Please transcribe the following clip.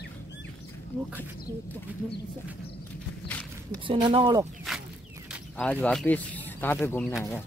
आज वापस कहाँ पे घूमना है यार?